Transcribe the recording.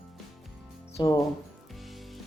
So,